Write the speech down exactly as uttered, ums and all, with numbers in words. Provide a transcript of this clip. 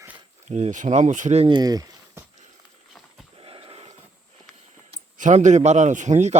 이 소나무 수령이 사람들이 말하는 송이가.